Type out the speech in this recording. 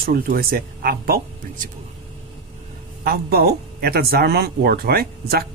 ৰুলটো হৈছে Aufbau principle. Aufbau এটা German word হয়, যাক